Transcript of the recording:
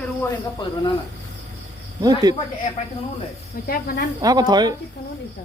ไม่รู้ว่าเห็นเขาเปิดวันนั้นอ่ะ นี่ติด ว่าจะแอบไปทางนู้นเลย ไม่ใช่วันนั้น อ้าวก็ถอย คิดทางนู้นอีกเหรอ